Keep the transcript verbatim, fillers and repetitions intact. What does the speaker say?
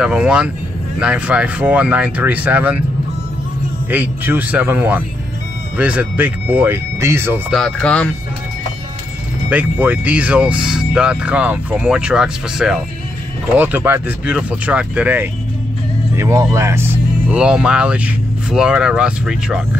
Seven one, nine five four, nine three seven, eight two seven one. Visit big boy diesels dot com, big boy diesels dot com for more trucks for sale. Call to buy this beautiful truck today. It won't last. Low mileage, Florida rust-free truck.